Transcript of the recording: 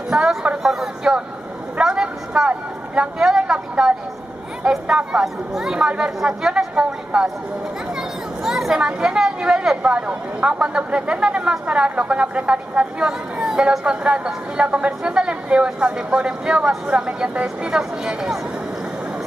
Por corrupción, fraude fiscal, blanqueo de capitales, estafas y malversaciones públicas. Se mantiene el nivel de paro, aun cuando pretendan enmascararlo con la precarización de los contratos y la conversión del empleo estable por empleo basura mediante despidos y ERES.